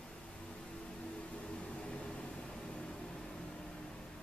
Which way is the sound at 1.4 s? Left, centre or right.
Centre.